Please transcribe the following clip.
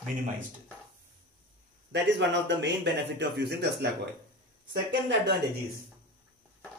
Minimized. That is one of the main benefit of using Tesla coil. Second advantage is,